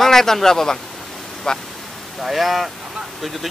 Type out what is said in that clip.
Bang lahir tahun berapa, Bang? Pak? Saya 77.